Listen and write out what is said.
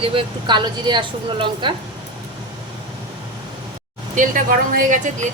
দেবো একটু কালো জিরে আর শুকনো লঙ্কা। তেলটা গরম হয়ে গেছে, দিয়ে